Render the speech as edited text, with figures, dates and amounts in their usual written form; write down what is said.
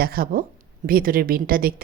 দেখাবো। ভিতরের বিনটা দেখতে।